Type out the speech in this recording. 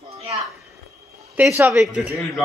Ja. Det er så vigtigt.